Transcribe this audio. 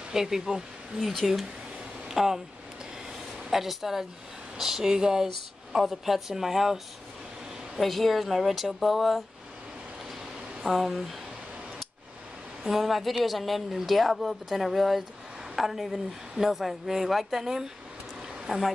Hey people, YouTube. I just thought I'd show you guys all the pets in my house. Right here is my redtail boa. In one of my videos I named him Diablo, but then I realized I don't even know if I really like that name. I might